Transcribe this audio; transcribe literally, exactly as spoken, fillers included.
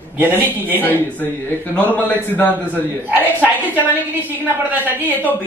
Generally चीज है। सही है, सही है, एक नॉर्मल एक सिद्धांत है सर ये। अरे एक साइकिल चलाने के लिए सीखना पड़ता है सर जी, ये तो।